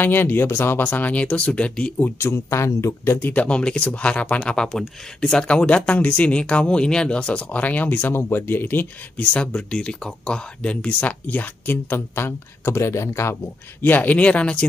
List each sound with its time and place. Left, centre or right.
0.0 s speech: left
2.1 s speech: left
3.4 s speech: centre
4.6 s speech: centre